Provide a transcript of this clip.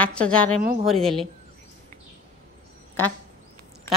କାଚ ଜାର୍ରେ ମୁଁ ଭରିଦେଲି।